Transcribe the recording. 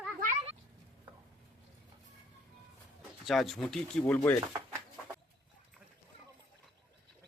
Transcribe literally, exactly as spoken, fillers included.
যা ঝুঁটি কি বলবো এর।